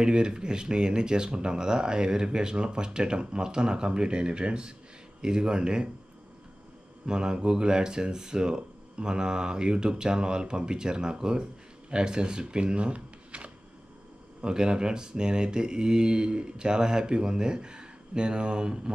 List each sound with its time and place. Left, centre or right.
0.0 s speech: right
7.1 s speech: centre
14.4 s speech: right